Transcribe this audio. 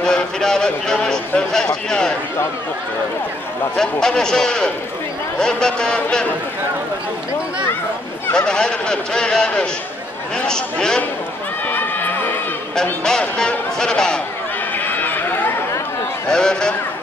De finale jongens van 15 jaar. Van Ammerzoden, Roberto Lim. Van de Heideclub, twee rijders, Niels de Jong en Marco Venema. Hebben we van